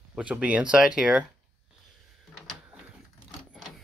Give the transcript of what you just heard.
which will be inside here.